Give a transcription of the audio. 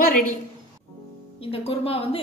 Ready. இந்த குருமா வந்து.